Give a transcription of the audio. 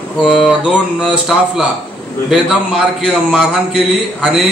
दोन स्टाफला बेदम मारहाण केली आणि.